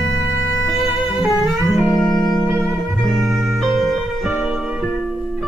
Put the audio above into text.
(no speech)